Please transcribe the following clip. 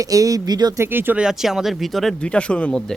এই ভিডিও থেকেই চলে যাচ্ছি আমাদের ভিতরের দুইটা শোরুমের মধ্যে।